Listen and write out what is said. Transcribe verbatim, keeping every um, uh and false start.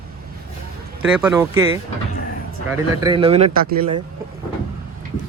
Tray पण okay. गाडीला tray नवीनच टाकलेला आहे.